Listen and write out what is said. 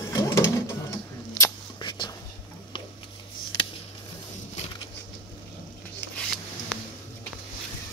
Putain.